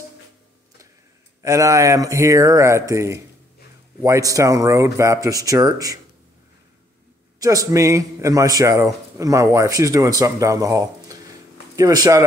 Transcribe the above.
And I am here at the Whitestown Road Baptist Church. Just me and my shadow and my wife. She's doing something down the hall. Give a shout out.